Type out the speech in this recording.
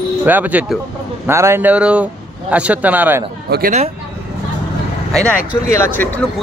వేప చెట్టు. నారాయణ ఎవరు? అశ్వత్థ నారాయణ. ఓకేనా? అయినా యాక్చువల్గా ఇలా చెట్లు.